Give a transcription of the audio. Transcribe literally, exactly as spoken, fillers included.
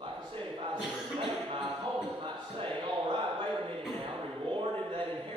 Like I said, if I was in a debate, my opponent might say, all right, wait a minute now, reward and that inheritance.